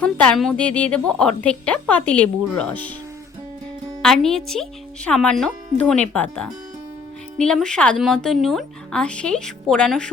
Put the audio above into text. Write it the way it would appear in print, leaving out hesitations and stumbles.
এখন তার মধ্যে দিয়ে দেবো অর্ধেকটা পাতিলেবুর রস, আর নিয়েছি সামান্য ধনে পাতা, নিলাম স্বাদ মতো নুন, আর সেই পোড়ানো।